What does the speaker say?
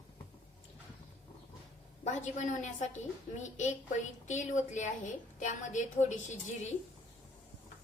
भाजी बनवण्यासाठी मी एक पळी तेल ओतले आहे, त्यामध्ये थोडीशी जिरी.